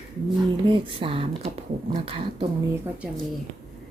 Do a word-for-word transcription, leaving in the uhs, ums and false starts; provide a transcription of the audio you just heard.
มีเลขสามกับหกนะคะ ตรงนี้ก็จะมี